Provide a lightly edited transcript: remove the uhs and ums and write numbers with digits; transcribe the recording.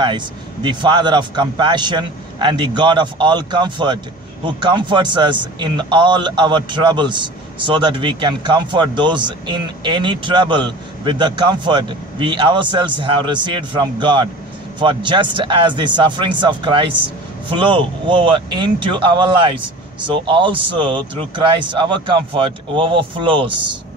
Christ, the Father of compassion and the God of all comfort, who comforts us in all our troubles, so that we can comfort those in any trouble with the comfort we ourselves have received from God. For just as the sufferings of Christ flow over into our lives, so also through Christ our comfort overflows.